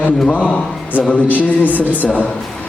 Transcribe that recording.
Дякую вам за величезні серця.